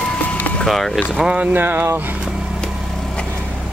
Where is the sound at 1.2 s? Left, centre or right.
Right.